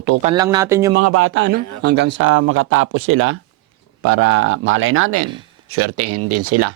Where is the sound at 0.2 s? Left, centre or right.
Centre.